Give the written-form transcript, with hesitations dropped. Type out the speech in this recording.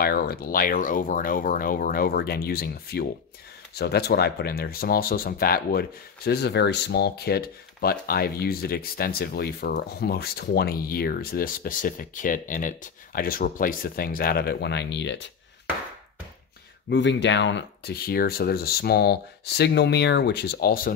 Or the lighter over and over and over and over again using the fuel. So that's what I put in there. Also some fatwood. So this is a very small kit, but I've used it extensively for almost 20 years, this specific kit, and I just replace the things out of it when I need it. Moving down to here, so there's a small signal mirror, which is also